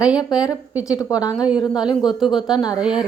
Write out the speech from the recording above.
நிறைய பேர் பிச்சுட்டு போனாங்க. இருந்தாலும் கொத்து கொத்தாக நிறைய.